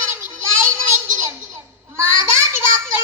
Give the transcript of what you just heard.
ഇല്ലായിരുന്നുവെങ്കിലും മാതാപിതാക്കൾ.